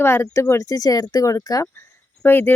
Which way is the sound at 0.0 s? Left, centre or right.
Left.